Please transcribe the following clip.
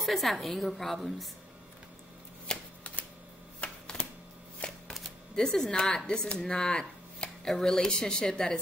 Have anger problems. This is not a relationship that is